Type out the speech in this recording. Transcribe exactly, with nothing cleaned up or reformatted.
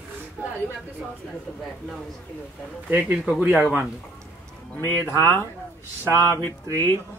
एक इसको गुड़िया को बांध दो। मेधा सावित्री।